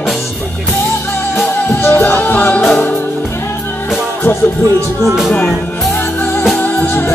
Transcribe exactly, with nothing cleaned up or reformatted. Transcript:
Would you love my love? Cross the bridge and run. Would you